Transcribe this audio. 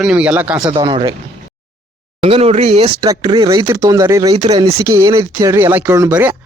ನಿಮಗೆಲ್ಲ ಕಾಣಿಸ್ತದಾವ ನೋಡ್ರಿ. ಹಂಗ ನೋಡ್ರಿ, ಏಸ್ ಟ್ರ್ಯಾಕ್ಟರ್ ರೈತರು ತೊಗೊಂಡಾರಿ. ರೈತರ ಅನಿಸಿಕೆ ಏನೈತಿ ಹೇಳ್ರಿ, ಎಲ್ಲ ಕೇಳೋಣ ಬರ್ರಿ.